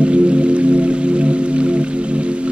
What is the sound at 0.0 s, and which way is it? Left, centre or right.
Music, right.